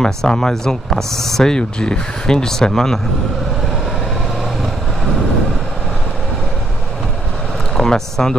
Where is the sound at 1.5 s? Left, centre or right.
Left.